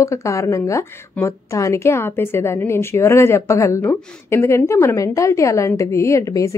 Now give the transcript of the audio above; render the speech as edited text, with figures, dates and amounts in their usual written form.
ఒక కారణంగా మొత్తానికే ఆపేసేదాన్ని, నేను ష్యూర్గా చెప్పగలను. ఎందుకంటే మన మెంటాలిటీ అలాంటిది. అంటే బేసిక్.